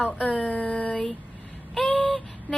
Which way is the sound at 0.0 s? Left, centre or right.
Left.